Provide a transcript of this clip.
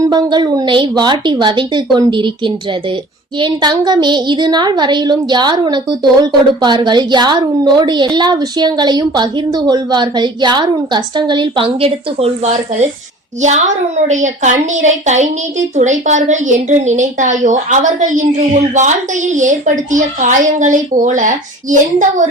துன்பங்கள் உன்னை வாட்டி வதைத்து கொண்டிருக்கின்றது. என் தங்கமே, இது நாள் வரையிலும் யார் உனக்கு தோள் கொடுப்பார்கள், யார் உன்னோடு எல்லா விஷயங்களையும் பகிர்ந்து கொள்வார்கள், யார் உன் கஷ்டங்களில் பங்கெடுத்து கொள்வார்கள், யார் உன்னுடைய கண்ணீரை கை நீட்டி துடைப்பார்கள் என்று நினைத்தாயோ அவர்கள் இன்று உன் வாழ்க்கையில் ஏற்படுத்திய காயங்களைப் போல எந்த ஒரு